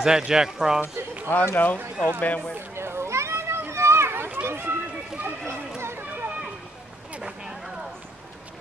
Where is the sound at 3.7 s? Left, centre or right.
Right.